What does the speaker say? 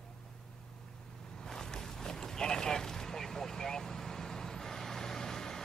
Unit check 24 south.